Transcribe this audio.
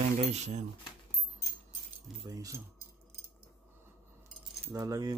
Ayan guys, ayan. Ano ba yung isa? Lalagay.